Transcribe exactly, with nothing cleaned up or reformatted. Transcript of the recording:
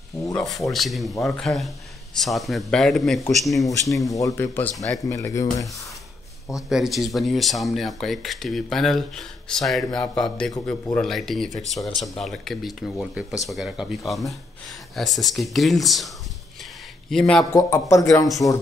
पूरा fall ceiling work है, साथ में बेड में कुशनिंग वुशनिंग wallpapers back में लगे हुए हैं, बहुत प्यारी चीज़ बनी हुई है। सामने आपका एक TV panel, side में आपका आप देखोगे पूरा लाइटिंग इफेक्ट्स वगैरह सब डाल रखे, बीच में वॉलपेपर्स वगैरह का भी काम है, एस एस के ग्रिल्स। ये मैं आपको अपर ग्राउंड फ्लोर।